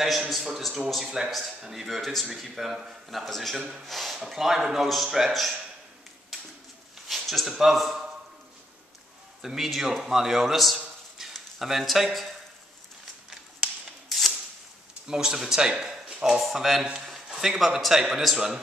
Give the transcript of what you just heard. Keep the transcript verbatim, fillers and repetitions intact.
Patient's foot is dorsiflexed and everted, so we keep them in that position. Apply with no stretch just above the medial malleolus, and then take most of the tape off. And then think about the tape on this one.